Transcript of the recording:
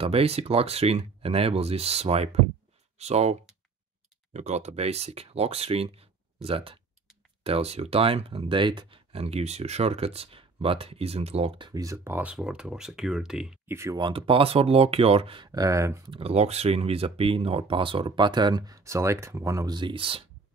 The basic lock screen enables this swipe. So you got a basic lock screen that tells you time and date and gives you shortcuts, but isn't locked with a password or security. If you want to password lock your lock screen with a PIN or password pattern, select one of these.